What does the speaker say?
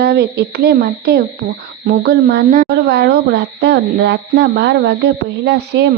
એટલે માટે મોગલમાના સરવાળો રાતના 12 વાગ્યા પહેલાં.